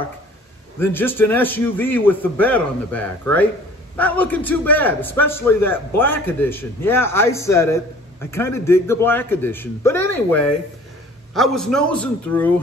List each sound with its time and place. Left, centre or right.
0.7 s a man's voice: centre